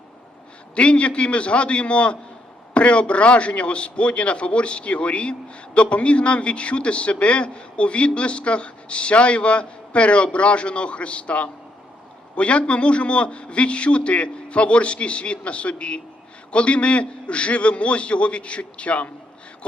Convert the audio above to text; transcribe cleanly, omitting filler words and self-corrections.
День, який ми згадуємо преображення Господнє на Фаворській горі, допоміг нам відчути себе у відблисках сяйва переображеного Христа. Бо як ми можемо відчути фаворський світ на собі, коли ми живемо з його відчуттям?